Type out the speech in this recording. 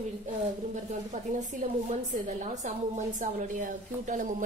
விரும்புறது வந்து பார்த்தீங்கன்னா சில மூமெண்ட்ஸ், இதெல்லாம் சம் மூமெண்ட்ஸ், அவளுடைய க்யூட்டான மூமெண்ட்ஸ்.